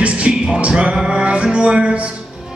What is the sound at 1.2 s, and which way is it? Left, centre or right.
Music, right.